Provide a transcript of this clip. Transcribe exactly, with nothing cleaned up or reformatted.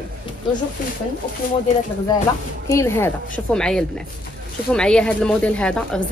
Toujours في الفن وفي الموديلات الغزالة. كاين هذا، شوفوا معايا البنات، شوفوا معايا هذا الموديل هذا.